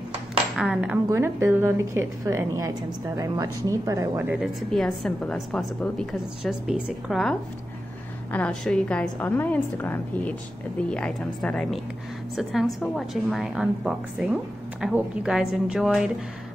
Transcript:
And I'm going to build on the kit for any items that I much need, but I wanted it to be as simple as possible because it's just basic craft. And I'll show you guys on my Instagram page the items that I make. So thanks for watching my unboxing. I hope you guys enjoyed.